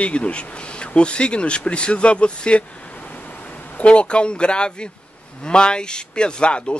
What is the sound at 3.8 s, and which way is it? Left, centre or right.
Speech, left.